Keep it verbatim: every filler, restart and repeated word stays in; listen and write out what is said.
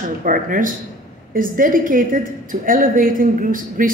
Partners, is dedicated to elevating Greece.